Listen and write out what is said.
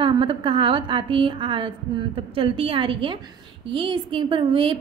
मतलब कहावत आती मतलब चलती आ रही है। ये स्क्रीन पर हुए।